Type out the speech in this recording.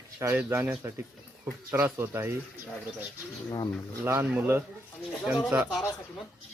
शाळेत जाण्यासाठी खूप त्रास होत आहे. लहान मुलं त्यांचा.